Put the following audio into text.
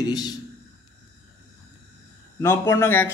30। নম্বর নং।